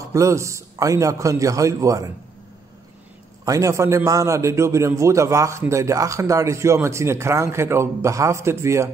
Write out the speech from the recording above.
Bloos eena kunn jeheelt woaren. Eena von de Mana, dee doa bie däm Wota wachten deed, dee 38 Joa met siene Krankheit aul behaftet wia,